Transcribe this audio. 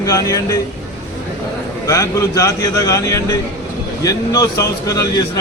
కానివ్వండి, బ్యాంకులు జాతీయత కానివ్వండి, ఎన్నో సంస్కరణలు చేసిన.